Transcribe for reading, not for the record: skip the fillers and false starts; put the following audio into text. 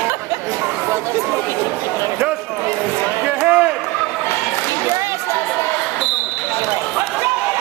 Well, let's hope he can keep it under Justin, keep your head. Keep your head, Justin.